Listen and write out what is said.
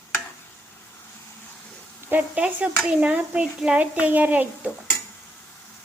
ತಟ್ಟೆ ಸೊಪ್ಪಿನ ಪಿಟ್ಲ ತಯಾರಾಯಿತು.